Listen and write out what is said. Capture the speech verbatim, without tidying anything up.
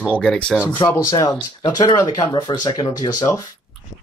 Some organic sounds. Some tribal sounds. Now turn around the camera for a second onto yourself.